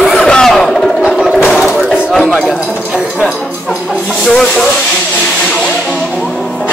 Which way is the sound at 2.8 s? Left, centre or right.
Centre.